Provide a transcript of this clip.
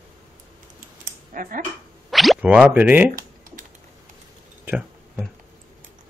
좋아, 별이? 자. 응.